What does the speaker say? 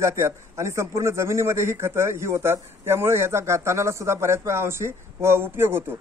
जातात आणि संपूर्ण जमिनीमध्ये ही खतं ही होतात, त्यामुळे ह्याचा तणाला सुद्धा बऱ्याच अंशी उपयोग होतो.